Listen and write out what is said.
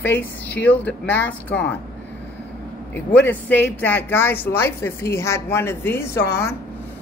Face shield mask on. It would have saved that guy's life if he had one of these on.